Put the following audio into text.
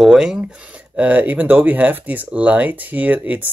Going. Even though we have this light here, it's